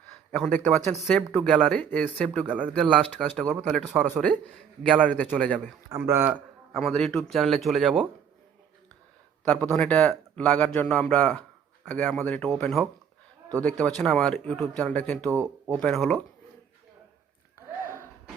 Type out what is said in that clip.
এখন দেখতে পাচ্ছেন save two gallery, এই সেভ টু গ্যালারিতে লাস্ট কাজটা করবো, তাহলে এটা সরাসরি গ্যালারিতে চলে যাবে। আমরা আমাদের ইউটিউব চ্যানেলে চলে যাব। তারপর তখন এটা লাগার জন্য আমরা আগে আমাদের এটা ওপেন হোক। তো দেখতে পাচ্ছেন আমার ইউটিউব চ্যানেলটা কিন্তু ওপেন হলো।